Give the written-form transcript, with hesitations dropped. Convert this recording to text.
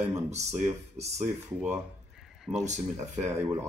دائما بالصيف، الصيف هو موسم الأفاعي.